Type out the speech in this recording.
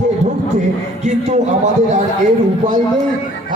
ঢুকতে, কিন্তু আমাদের আর এর উপায় নেই।